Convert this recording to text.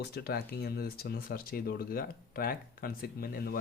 Post tracking എന്ന് just ഒന്ന് search ചെയ്ത് കൊടുക്കുക. ട്രാക്ക് കൺസിഗ്മെൻറ്റ് എന്ന്.